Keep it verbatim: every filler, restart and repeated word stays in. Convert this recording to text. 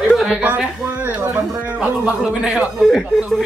Ya guys ya. Woi, delapan ribu. Maklum, maklumin aja, maklumin, maklumin.